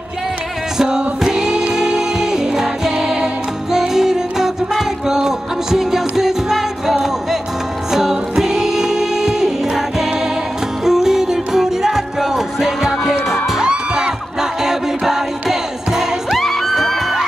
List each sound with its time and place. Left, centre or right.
0.7 s music: centre
16.3 s music: centre